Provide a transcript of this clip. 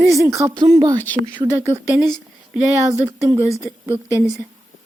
Gökdeniz'in kaplumbağacıyım. Şurada Gökdeniz bile yazdırttım Gökdeniz'e.